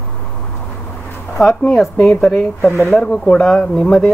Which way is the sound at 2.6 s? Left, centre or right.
Left.